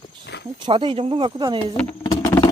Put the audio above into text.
좌대 이 정도 갖고 다녀야지.